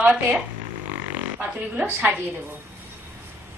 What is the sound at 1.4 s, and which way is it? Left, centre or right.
A woman's voice, right.